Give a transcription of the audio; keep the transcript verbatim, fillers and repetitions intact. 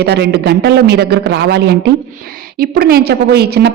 లేదా రెండు గంటల్లో మీ దగ్గరకు రావాలి అంటే ఇప్పుడు నేను చెప్పబోయే ఈ చిన్న.